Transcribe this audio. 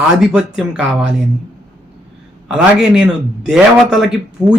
ఆధిపత్యం కావాలి అని, అలాగే నేను దేవతలకి పూజ.